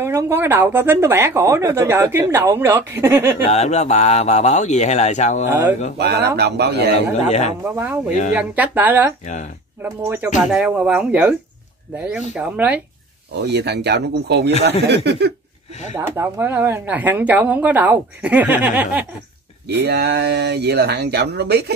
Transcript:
Nó không có cái đầu, tao tính tao bẻ cổ nó, tao giờ kiếm đầu không được. Là lúc đó bà báo gì hay là sao? Ừ, bà đập đồng báo về. Đập đồng báo bị dân trách lại đó. Nó mua cho bà đeo mà bà không giữ, để dân trộm lấy. Ủa vậy thằng trộm nó cũng khôn với ta. Nó đạp đồng đó, thằng trộm không có đầu. Vậy là thằng trộm nó biết.